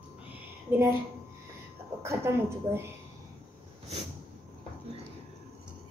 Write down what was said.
Winner ख़त्म हो चुका है।